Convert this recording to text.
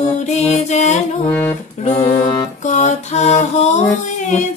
দূরে যেন রূপ কথা হয়ে।